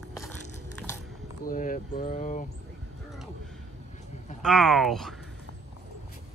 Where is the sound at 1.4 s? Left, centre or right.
Left.